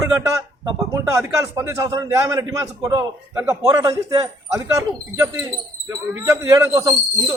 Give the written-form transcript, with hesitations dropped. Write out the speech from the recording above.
గడ్డ తప్పకుండా అధికారులు స్పందించాల్సిన న్యాయమైన డిమాండ్స్ కనుక పోరాటం చేస్తే అధికారులు విజ్ఞప్తి చేయడం కోసం ముందు.